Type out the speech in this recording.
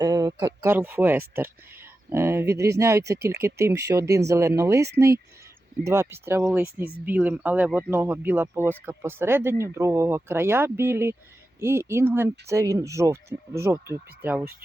Карл Фуестер. Відрізняються тільки тим, що один зеленолисний, два пістряволисні з білим, але в одного біла полоска посередині, в другого края білі. І Інгленд — це він жовтою пістрявостю.